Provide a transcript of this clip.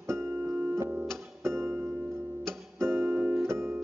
(no speech)